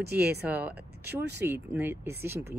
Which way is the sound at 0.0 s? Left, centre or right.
Right.